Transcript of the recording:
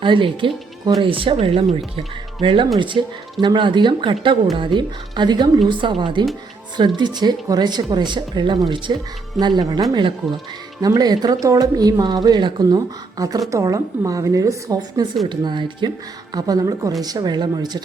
അതിലേക്ക് കുറേശ്ശെ വെള്ളമൊഴിക്കുക. വെള്ളമൊഴിച്ച് നമ്മൾ അധികം കട്ട കൂടാതെയും അധികം ലൂസാവാതെയും ശ്രദ്ധിച്ച് കുറേശ്ശെ കുറേശ്ശെ വെള്ളമൊഴിച്ച് നല്ലവണ്ണം ഇളക്കുക. നമ്മൾ എത്രത്തോളം ഈ മാവ് ഇളക്കുന്നോ അത്രത്തോളം മാവിനൊരു സോഫ്റ്റ്നെസ് കിട്ടുന്നതായിരിക്കും. അപ്പോൾ നമ്മൾ കുറേശ്ശെ വെള്ളമൊഴിച്ചിട്ട്.